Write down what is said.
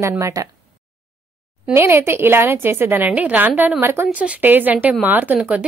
అనమాట. నేనైతే ఇలానే చేసేదానండి. రాను రాను మరికొంచెం స్టేజ్ అంటే మారుతున్న కొద్దీ.